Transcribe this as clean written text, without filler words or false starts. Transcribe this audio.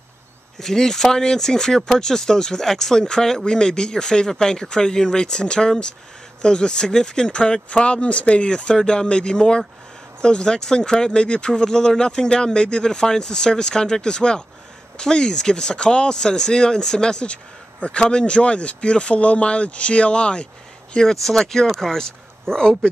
If you need financing for your purchase, those with excellent credit, we may beat your favorite bank or credit union rates and terms. Those with significant credit problems may need a third down, maybe more. Those with excellent credit may be approved with little or nothing down, may be able to finance the service contract as well. Please give us a call, send us an email, instant message, or come enjoy this beautiful low mileage GLI here at Select Eurocars. We're open.